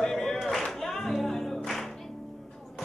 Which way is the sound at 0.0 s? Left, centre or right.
Centre.